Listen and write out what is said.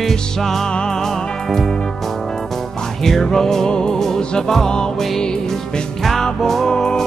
Song. My heroes have always been cowboys.